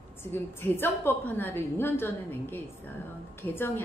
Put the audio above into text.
지금 재정법 하나를 2년 전에 낸 게 있어요. 개정이.